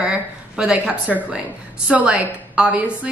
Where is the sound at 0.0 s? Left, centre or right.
Centre.